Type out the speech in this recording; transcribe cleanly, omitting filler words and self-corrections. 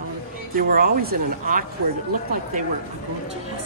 They were always in an awkward, it looked like they were grotesque.